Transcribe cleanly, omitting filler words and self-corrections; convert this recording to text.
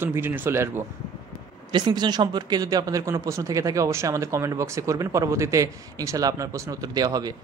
Video নিয়ে চলে আসবো। রেসিং পিজন সম্পর্কে যদি আপনাদের কোনো প্রশ্ন থেকে থাকে অবশ্যই আমাদের কমেন্ট বক্সে করবেন, পরবর্তীতে ইনশাআল্লাহ আপনার প্রশ্নের উত্তর দেওয়া হবে।